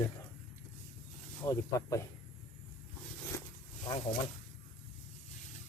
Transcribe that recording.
ก็จะปักไป ทางของมัน